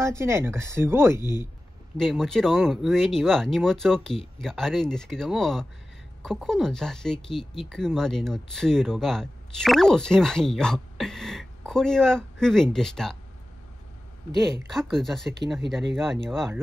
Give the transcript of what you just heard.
じないのがすごいいい。で、もちろん上には荷物置きがあるんですけども、ここの座席行くまでの通路が超狭いんよ。これは不便でした。で、各座席の左側には